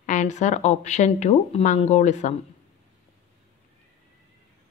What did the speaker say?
Answer option 2, mongolism.